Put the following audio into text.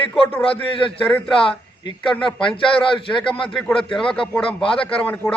High court రద్దు చేసిన చరిత్ర ఇక్కడ పంచాయతీరాజ్ శాఖ మంత్రి కూడా తెలవకపోవడం బాధాకరమని కూడా.